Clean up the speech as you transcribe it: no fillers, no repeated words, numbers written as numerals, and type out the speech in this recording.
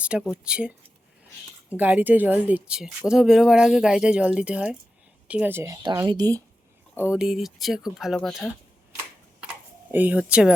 কাজটা করছে, গাড়িতে জল দিচ্ছে। কোথাও বেরোবার আগে গাড়িতে জল দিতে হয়, ঠিক আছে? তো আমি দিই, ও দিয়ে দিচ্ছে, খুব ভালো কথা। এই হচ্ছে।